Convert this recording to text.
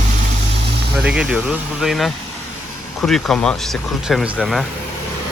Böyle geliyoruz. Burada yine kuru yıkama, işte kuru temizleme.